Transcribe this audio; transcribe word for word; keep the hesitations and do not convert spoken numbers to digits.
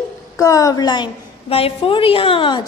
Curved line. Y for yacht.